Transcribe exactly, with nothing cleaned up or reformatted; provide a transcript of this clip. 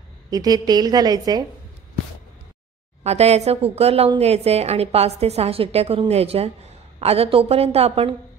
इथे तेल घालायचं आहे. आता याचा कुकर लावून घ्यायचं आहे आणि पाच ते सहा शिट्ट्या करून घ्यायच्या. आता तोपर्यंत आपण.